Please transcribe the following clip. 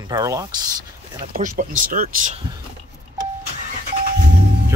Power locks and a push button starts.